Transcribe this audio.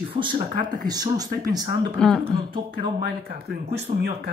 Ci fosse la carta che solo stai pensando, perché che non toccherò mai le carte. In questo mio account.